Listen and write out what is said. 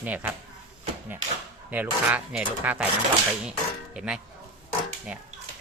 เนี่ยครับ เนี่ยลูกค้าใส่น้ำร่องไปอย่างนี้เห็นไหม เนี่ย